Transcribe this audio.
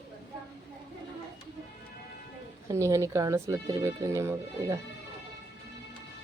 ಹನಿ ಹನಿ ಕಾಣಿಸ್ಲತ್ತಿರ್ಬೇಕ್ರಿ ನಿಮಗೆ ಈಗ.